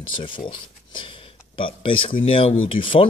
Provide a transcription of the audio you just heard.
So forth. But basically now we'll do font.